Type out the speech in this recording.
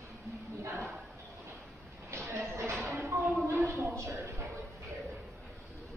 Yeah. And all the national church public theater.